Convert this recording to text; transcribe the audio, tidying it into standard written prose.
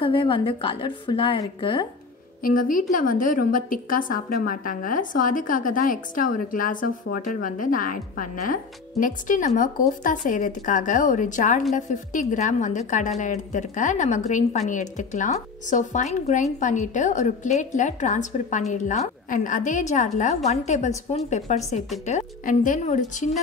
பார்க்கவே வந்து கலர்ஃபுல்லாக இருக்குது. எங்கள் வீட்டில் வந்து ரொம்ப திக்காக சாப்பிட மாட்டாங்க. ஸோ அதுக்காக தான் எக்ஸ்ட்ரா ஒரு class of water வந்து நான் ஆட் பண்ணேன். நெக்ஸ்ட்டு நம்ம கோஃப்தா செய்கிறதுக்காக ஒரு ஜாரில் 50 கிராம் வந்து கடலை எடுத்திருக்கேன். நம்ம கிரைண்ட் பண்ணி எடுத்துக்கலாம். So fine grind பண்ணிவிட்டு ஒரு பிளேட்டில் ட்ரான்ஸ்ஃபர் பண்ணிடலாம். அண்ட் அதே ஜாரில் 1 table spoon pepper சேர்த்துட்டு அண்ட் then ஒரு சின்ன